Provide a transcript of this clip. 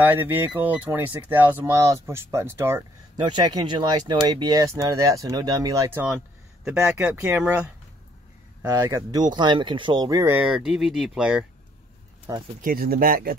The vehicle, 26,000 miles, push button start. No check engine lights, no ABS, none of that, so no dummy lights on. The backup camera, got the dual climate control, rear air, DVD player. For the kids in the back, got